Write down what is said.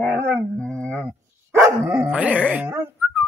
Hi there.